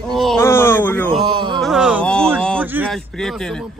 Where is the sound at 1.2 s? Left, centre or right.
Centre.